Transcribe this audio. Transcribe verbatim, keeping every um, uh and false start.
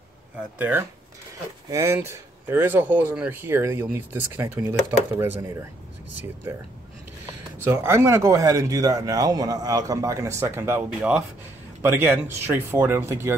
That there. And there is a hose under here that you'll need to disconnect when you lift off the resonator. So you can see it there. So I'm gonna go ahead and do that now. When I'll come back in a second, that will be off. But again, straightforward. I don't think you guys